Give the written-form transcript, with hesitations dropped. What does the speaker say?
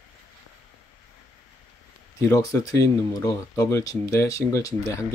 Deluxe twin room으로 더블 침대, 싱글 침대 한.